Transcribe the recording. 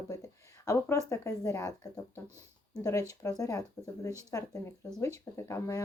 Робити. Або просто якась зарядка. Тобто, до речі, про зарядку, це буде четверта мікрозвичка така моя.